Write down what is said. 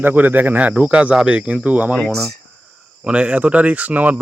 করে দেখেন, হ্যাঁ ঢোকা যাবে, কিন্তু আমার মনে হয় মানে এতটা রিস্ক নেওয়ার।